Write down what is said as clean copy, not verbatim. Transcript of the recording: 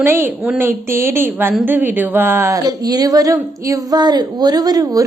துணை உன்னை தேடி வந்து விடுவார். இருவரும் இவ்வாறு ஒருவர்.